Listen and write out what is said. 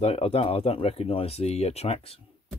I don't recognise the tracks.